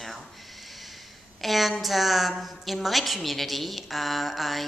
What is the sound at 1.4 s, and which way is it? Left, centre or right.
A woman's voice, centre.